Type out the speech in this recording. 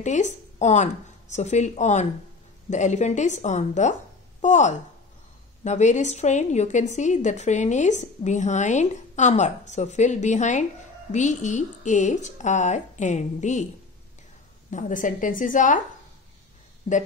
Is on. So fill on. The elephant is on the ball. Now where is train? You can see the train is behind Amar. So fill behind, behind. Now the sentences are, the